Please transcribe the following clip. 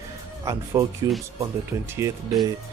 and 4 cubes on the 28th day.